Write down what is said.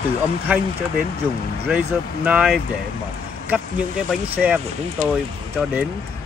Từ âm thanh cho đến dùng razor knife để mà cắt những cái bánh xe của chúng tôi, cho đến.